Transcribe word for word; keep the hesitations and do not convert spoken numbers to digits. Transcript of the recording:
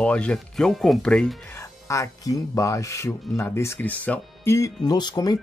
Loja que eu comprei aqui embaixo na descrição e nos comentários.